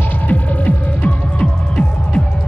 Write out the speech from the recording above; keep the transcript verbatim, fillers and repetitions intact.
(no speech)